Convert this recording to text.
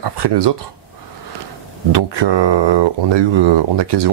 après les autres. Donc on a quasiment